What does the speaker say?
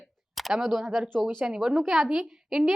त्यामुळे 2024च्या निवडणुकीआधी इंडिया.